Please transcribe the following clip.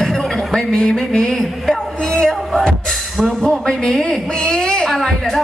ไม่มีไม่มี เดาเยี่ยม เมืองพ่อไม่มี มี อะไรเนี่ย